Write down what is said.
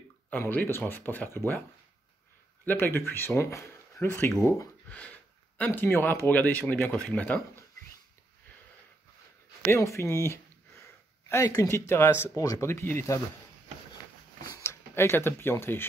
À manger, parce qu'on va pas faire que boire. La plaque de cuisson, le frigo, un petit miroir pour regarder si on est bien coiffé le matin. Et on finit avec une petite terrasse. Bon, j'ai pas déplié les tables. Avec la table pliante.